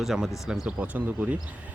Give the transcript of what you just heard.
জামাত ইসলামকে পছন্দ করি।